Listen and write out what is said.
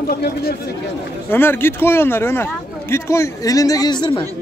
Bakabilirsin kendine. Ömer git koy onları Ömer. Git koy, elinde gezdirme.